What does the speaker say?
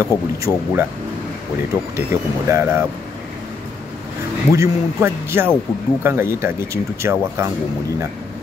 Buli kyogula oleete okuteeke ku mudaala gwo. Buli muntu ajjaawo ku dduuka nga yeetaaga ekintu kyawaka ng'omulina.